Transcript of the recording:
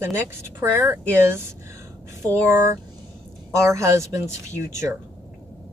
The next prayer is for our husband's future.